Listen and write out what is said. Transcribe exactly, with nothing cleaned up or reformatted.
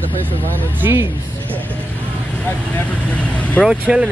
Jeez. Bro, chilling.